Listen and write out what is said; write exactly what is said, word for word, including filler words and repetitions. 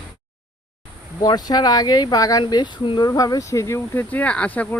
বর্ষার আগেই বাগান বেশ সুন্দরভাবে সেজে উঠেছে। আশা করি।